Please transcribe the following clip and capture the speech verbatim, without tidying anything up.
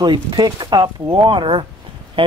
Pick up water.